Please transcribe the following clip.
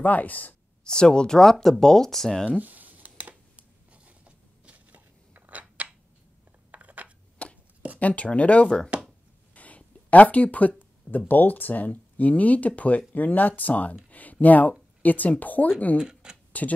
Vise. So we'll drop the bolts in and turn it over. After you put the bolts in, you need to put your nuts on. Now, it's important to just